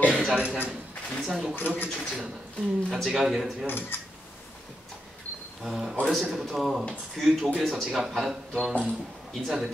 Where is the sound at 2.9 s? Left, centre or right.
Centre.